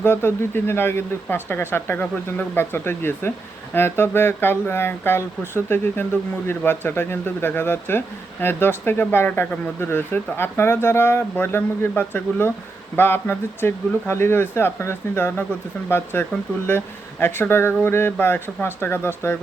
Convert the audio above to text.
গত 2-3 দিন আগে কিন্তু 5 টাকা 7 টাকা পর্যন্ত বাচ্চাটা গিয়েছে। তবে কাল পরশু থেকে কিন্তু মুরগির বাচ্চাটা কিন্তু দেখা যাচ্ছে 10 থেকে 12 টাকার মধ্যে রয়েছে। তো আপনারা যারা ব্রয়লার মুরগির বাচ্চাগুলো বা আপনাদের চেকগুলো খালি রয়েছে, আপনারা চিন্তা ভাবনা করতেছেন বাচ্চা এখন তুললে 100 টাকা করে বা 105 টাকা 10 টাকা।